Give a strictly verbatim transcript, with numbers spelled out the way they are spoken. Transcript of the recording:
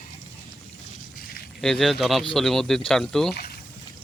এই যে জনাব সলিমুদ্দিন চান্টু।